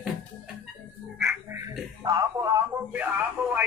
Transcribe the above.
Apo, apo, apo.